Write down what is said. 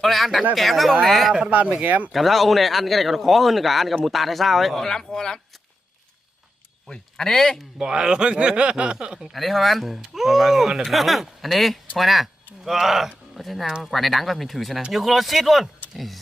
Ông này ăn đắng kém lắm ông này. Phát ban bị kém. Cảm giác ông này ăn cái này còn khó hơn cả ăn cả mù tạt hay sao ấy. Khó lắm, khó lắm. Ui, ăn đi. Bỏ luôn. Ăn đi không ăn. Bỏ ăn được nóng. Ăn đi, không ăn à? Có thế nào, quả này đắng quá mình thử xem nào. Như nó xít luôn.